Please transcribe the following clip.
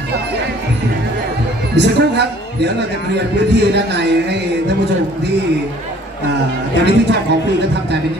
อีกสักครู่ครับเดี๋ยวเราจะเคลียร์พื้นที่ด้านในให้ท่านผู้ชมที่ ตอนนี้ที่ชอบของฟรีก็ทำใจเป็น